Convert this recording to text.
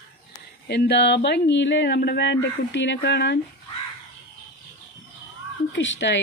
എന്താ ഭംഗിയില്ലേ നമ്മുടെ വാൻഡ കുട്ടീനെ കാണാൻ. എനിക്കിഷ്ടമായി.